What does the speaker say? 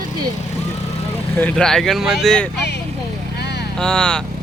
Dragon मध्ये. हा.